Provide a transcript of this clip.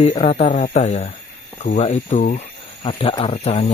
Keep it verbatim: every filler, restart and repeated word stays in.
Rata-rata ya, gua itu ada arcanya.